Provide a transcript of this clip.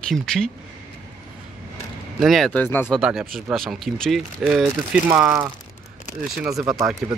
Kimchi. No nie, to jest nazwa dania, przepraszam, kimchi. To firma się nazywa tak, nie będę.